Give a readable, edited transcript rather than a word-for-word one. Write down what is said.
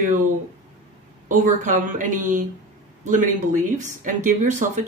To overcome any limiting beliefs and give yourself a